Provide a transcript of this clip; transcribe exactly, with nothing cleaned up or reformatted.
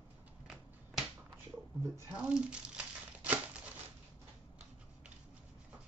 Joe Vitale.